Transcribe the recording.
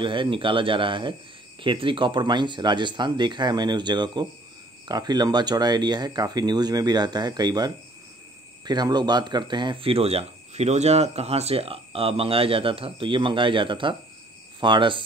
जो है निकाला जा रहा है। खेतरी कॉपर माइंस राजस्थान, देखा है मैंने उस जगह को, काफ़ी लंबा चौड़ा एरिया है, काफ़ी न्यूज़ में भी रहता है कई बार। फिर हम लोग बात करते हैं फिरोजा। फिरोजा कहाँ से मंगाया जाता था? तो ये मंगाया जाता था फारस।